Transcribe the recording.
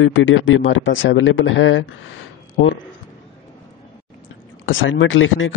PDF भी हमारे पास available है। और असाइनमेंट लिखने का।